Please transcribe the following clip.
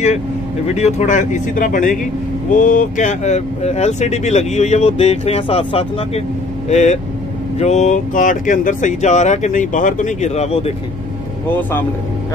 ये वीडियो थोड़ा इसी तरह बनेगी। वो क्या LCD भी लगी हुई है, वो देख रहे हैं साथ साथ ना कि जो कार्ट के अंदर सही जा रहा है कि नहीं, बाहर तो नहीं गिर रहा। वो देखें वो सामने।